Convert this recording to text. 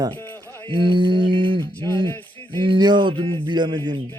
Ne olduğumu bilemedim.